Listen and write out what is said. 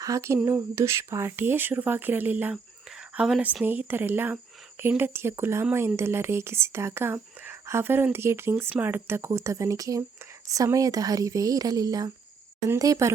ಆಗಿನ್ನೂ ದುಷ್ ಪಾರ್ಟಿಯೇ ಶುರುವಾಗಿರಲಿಲ್ಲ. ಅವನ ಸ್ನೇಹಿತರೆಲ್ಲ ಹೆಂಡತಿಯ ಗುಲಾಮ ಎಂದೆಲ್ಲ ರೇಗಿಸಿದಾಗ ಅವರೊಂದಿಗೆ ಡ್ರಿಂಕ್ಸ್ ಮಾಡುತ್ತಾ ಕೂತವನಿಗೆ ಸಮಯದ ಅರಿವೇ ಇರಲಿಲ್ಲ. ತಂದೆ.